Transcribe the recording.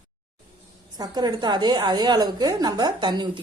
சர்க்கரை எடுத்து அதே அளவுக்கு நம்ம தண்ணி ஊற்றி.